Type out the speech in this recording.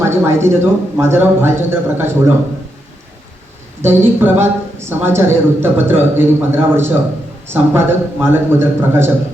माझी माहिती देतो. माझं नाव भालचंद्र प्रकाश होलम. दैनिक प्रभात समाचार हे वृत्तपत्र गेली 15 वर्ष संपादक, मालक, मुद्रक, प्रकाशक.